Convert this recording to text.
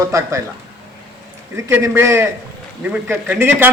ಗೊತ್ತಾಗ್ತಾ ಇಲ್ಲ. ಇದಕ್ಕೆ ನಿಮಗೆ ಕಣ್ಣಿಗೆ.